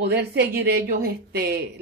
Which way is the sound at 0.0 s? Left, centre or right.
Right.